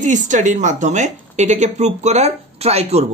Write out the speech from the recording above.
স্টাডির মাধ্যমে এটাকে প্রুভ করার ট্রাই করব।